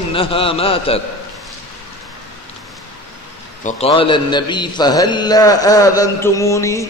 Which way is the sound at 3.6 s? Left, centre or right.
Centre.